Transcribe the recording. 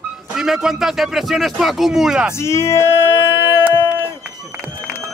Dime cuántas depresiones tú acumulas. ¡100!